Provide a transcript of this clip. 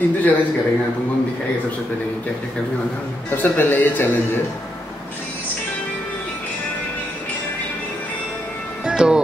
तीन चैलेंज करेंगे, तुमको हम दिखाएंगे सबसे पहले क्या क्या करने वाला है। सबसे पहले ये चैलेंज है। तो।